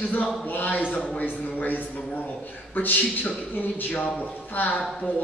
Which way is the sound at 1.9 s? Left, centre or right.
Left.